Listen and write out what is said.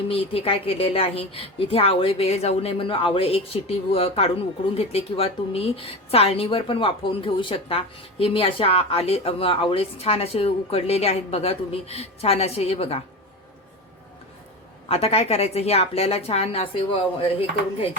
मी इथे काय केलेलं आहे, इथे आवळे वेळ जाऊ नये म्हणून आवळे एक शिटी काढून उकडून घेतले किंवा तुम्ही चाळणीवर पण वाफवून घेऊ शकता. हे मी असे आवळे छान असे उकडलेले आहेत, बघा तुम्ही छान असे, हे बघा. आता काय करायचं, हे आपल्याला छान असे हे करून घ्यायचे.